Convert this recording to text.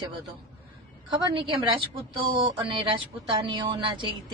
છે બધો. ખબર નહીં કેમ રાજપૂતો અને રાજપૂતાનીઓના જે.